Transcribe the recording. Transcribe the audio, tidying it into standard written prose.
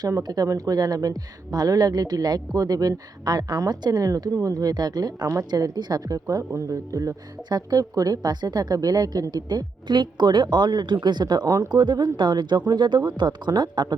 আমাকে কমেন্ট করে জানাবেন। ভালো লাগলে একটি লাইক করে দেবেন। আর আমার চ্যানেলে নতুন বন্ধু হয়ে থাকলে আমার চ্যানেলটি সাবস্ক্রাইব করার অনুরোধ রইল। সাবস্ক্রাইব করে পাশে থাকা বেল আইকনটিতে ক্লিক করে অল নোটিফিকেশনটা অন করে দেবেন, তাহলে যখনই যা দেবো তৎক্ষণাৎ আপনাদের।